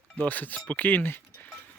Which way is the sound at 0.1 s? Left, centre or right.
Left.